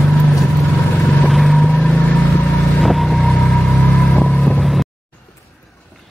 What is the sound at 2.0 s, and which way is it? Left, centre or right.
Vehicle, left.